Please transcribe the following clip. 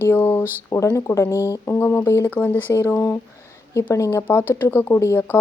Videos உடனுக்குடனே உங்கள் மொபைலுக்கு வந்து சேரும். இப்போ நீங்கள் பார்த்துட்ருக்கக்கூடிய.